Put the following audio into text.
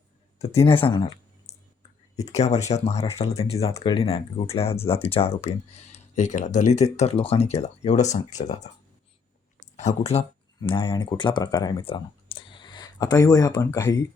तर ती नाही सांगणार. इतक्या वर्षात महाराष्ट्राला त्यांची जात कळली नाही, कुठल्या जातीच्या आरोपीने हे केला, दलितेतर लोकांनी केला, एवढंच सांगितलं जातं. हा कुठला न्याय आणि कुठला प्रकार आहे मित्रांनो? आता येऊया आपण काही.